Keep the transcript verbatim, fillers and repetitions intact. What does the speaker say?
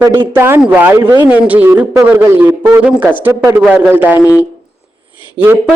இப்படித்தான் வாழ்வேன் என்று இருப்பவர்கள் எப்போதும் கஷ்டப்படுவார்கள் தானே. எப்படி?